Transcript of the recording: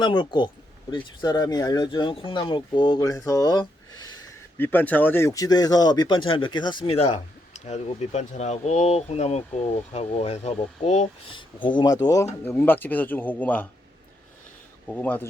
콩나물국, 우리 집사람이 알려준 콩나물국을 해서 밑반찬, 어제 욕지도에서 밑반찬을 몇 개 샀습니다. 그래가지고 밑반찬하고 콩나물국하고 해서 먹고, 고구마도 민박집에서 준 고구마도.